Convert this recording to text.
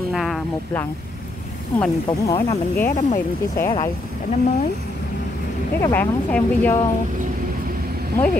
Là một lần mình cũng mỗi năm mình ghé đám mì mình chia sẻ lại cho nó mới. Nếu các bạn không xem video mới.